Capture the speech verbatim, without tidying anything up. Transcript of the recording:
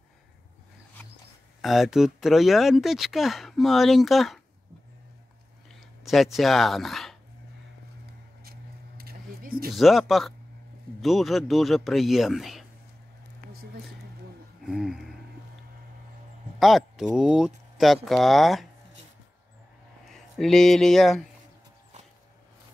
А тут трояндочка маленька. Цяцяна. Запах дуже-дуже приємний. А тут така лілія.